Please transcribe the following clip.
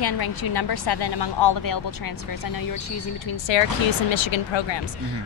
Ranked you number 7 among all available transfers. I know you were choosing between Syracuse and Michigan programs.